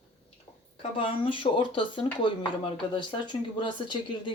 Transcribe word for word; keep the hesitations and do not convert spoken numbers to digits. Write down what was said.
Kabağımın şu ortasını koymuyorum arkadaşlar. Çünkü burası çekirdek.